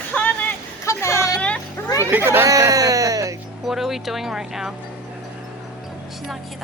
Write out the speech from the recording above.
Connect! Connect! What are we doing right now?